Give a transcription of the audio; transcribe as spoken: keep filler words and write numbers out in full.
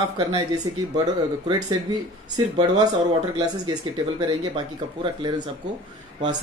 करना है, जैसे कि बड़ क्रेट सेट भी सिर्फ बड़वास और water glasses gas के टेबल पे रहेंगे, बाकी का पूरा क्लियरेंस आपको वहां से।